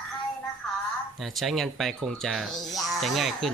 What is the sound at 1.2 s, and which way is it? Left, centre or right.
Speech, centre.